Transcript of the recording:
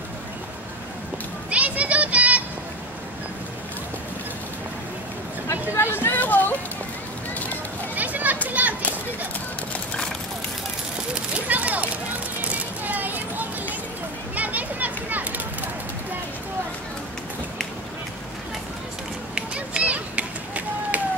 Deze doet het! Heb je wel een euro? Deze maakt geluid, deze doet het. Ik ga wel. Ja, deze maakt geluid. Ja, door.